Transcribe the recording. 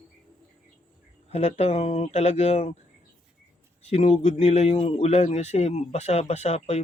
Halatang talagang sinugod nila yung ulan kasi basa-basa pa yung